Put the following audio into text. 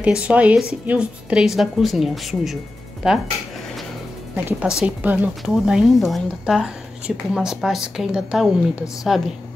Ter só esse e os três da cozinha, sujo, tá? Aqui passei pano tudo ainda, ó, ainda tá, tipo, umas partes que ainda tá úmidas, sabe?